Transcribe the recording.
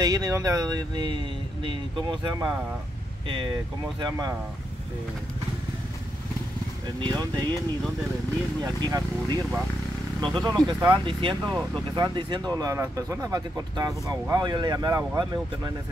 Ir ni dónde, ni cómo se llama, ni dónde ir, ni dónde venir, ni a quién acudir, va. Nosotros lo que estaban diciendo las personas, va, que contrataban a un abogado. Yo le llamé al abogado y me dijo que no hay necesidad.